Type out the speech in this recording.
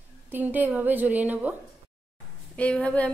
তিনটে এভাবে জড়িয়ে নেব। এইভাবে আমি।